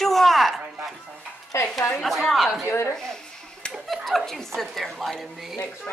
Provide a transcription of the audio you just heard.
Too hot. Hey, can I use your calculator? Don't you sit there and lie to me.